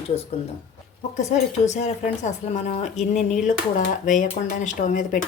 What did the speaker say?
చూసుకుందాం. ఒక్కసారి చూసారా ఫ్రెండ్స్, అసలు మనం ఇన్ని నీళ్లు కూడా వేయకుండానే స్టవ్ మీద పెట్టి.